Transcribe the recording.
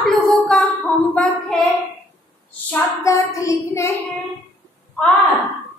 लोगों का होमवर्क है, शब्द अर्थ लिखने हैं और।